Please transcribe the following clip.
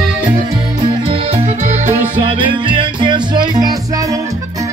Tú sabes bien que soy casado.